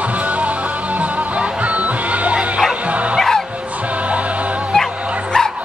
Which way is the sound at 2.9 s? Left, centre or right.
Right.